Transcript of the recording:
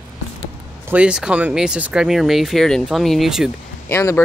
Please comment me, subscribe me, or maybe favorite, and follow me on YouTube and the.